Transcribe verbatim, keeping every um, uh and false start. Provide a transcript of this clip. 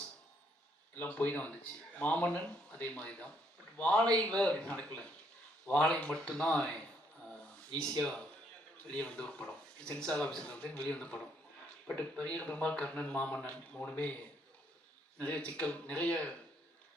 எல்லாம் போய் தான் வந்துச்சு. மாமன்னன் அதே மாதிரி தான். பட் வாழையில் அப்படி நடக்கலை. வாழை மட்டும்தான் ஈஸியாக வெளியே வந்த ஒரு படம். சென்சார் ஆஃபீஸில் வந்து வெளியே வந்த படம். பட் பரியேறும் பெருமாள், கர்ணன், மாமன்னன் மூணுமே நிறைய சிக்கல், நிறைய.